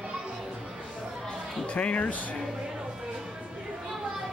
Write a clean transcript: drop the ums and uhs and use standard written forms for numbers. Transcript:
Containers.